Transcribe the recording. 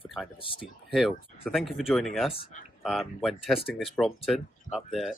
For kind of a steep hill. So thank you for joining us when testing this Brompton up the